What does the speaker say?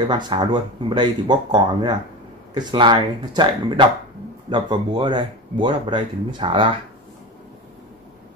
Cái van xả luôn. Nhưng mà đây thì bóp cò mới là cái slide nó chạy nó mới đập vào búa ở đây, búa đập vào đây thì nó mới xả ra.